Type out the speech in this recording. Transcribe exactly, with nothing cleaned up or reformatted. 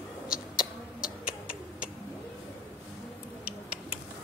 (no speech)